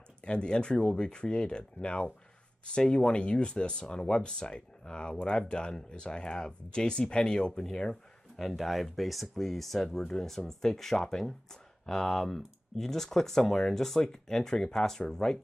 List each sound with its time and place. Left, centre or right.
0.2 s speech: left
7.9 s speech: centre
9.8 s speech: centre